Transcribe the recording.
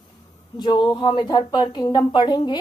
जो हम इधर पर किंगडम पढ़ेंगे।